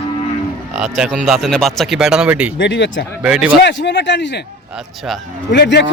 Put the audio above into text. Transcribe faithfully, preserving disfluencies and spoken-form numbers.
আচ্ছা, এখন দাঁতে নে। বাচ্চা কি বেটা না বেটি? বেটি বাচ্চা। বেটি বাচ্চা। শুয়ে শুয়ে টানিস না। আচ্ছা। উলে দেখ।